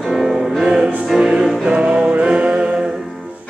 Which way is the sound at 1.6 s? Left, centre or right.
Right.